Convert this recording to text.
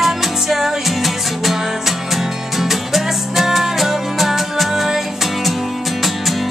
Let me tell you, this was the best night of my life.